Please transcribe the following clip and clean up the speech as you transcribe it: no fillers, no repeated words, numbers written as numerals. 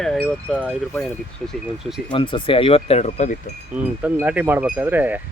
55 ರೂಪಾಯಿ ಏನೋ ಬಿತ್ತು ಸಸಿ, ಒಂದು ಸಸಿ. ಒಂದು ಸಸಿ 52 ರೂಪಾಯಿ ಬಿತ್ತು. ತಂದು ನಾಟಿ ಮಾಡ್ಬೇಕಾದ್ರೆ.